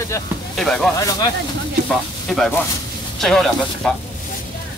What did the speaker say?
100块，来两个，100，100块，最后两个100。